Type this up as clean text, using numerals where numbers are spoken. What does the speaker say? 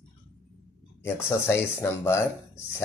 Exercise number.